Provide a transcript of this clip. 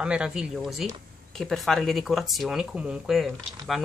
Meravigliosi, che per fare le decorazioni comunque vanno.